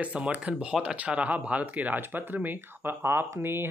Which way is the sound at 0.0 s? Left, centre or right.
Right.